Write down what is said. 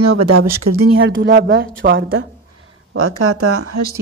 بە دابەشکردنی هەردوولا بە 14 و ئەکاتە هەشتی.